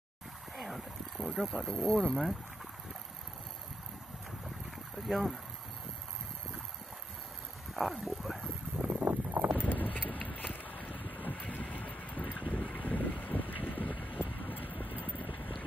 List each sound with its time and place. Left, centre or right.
0.6 s a sound: centre
2.1 s speech: centre
4.6 s boat: centre
7.7 s a sound: centre
9.0 s wind: right
9.6 s a sound: left
11.0 s boat: right
11.2 s boat: left
14.2 s vehicle: left